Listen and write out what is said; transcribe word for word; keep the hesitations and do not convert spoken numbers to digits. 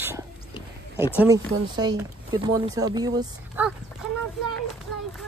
Hey Timmy, you want to say good morning to our viewers? Oh, can I play, play?